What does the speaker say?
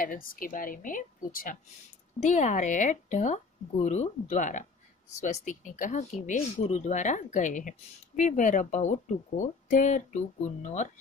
Parents के बारे में पूछा। They are at the Gurudwara. Swastik ने कहा कि वे गुरुद्वारा गए हैं। We were about to go there too, Gurnoor.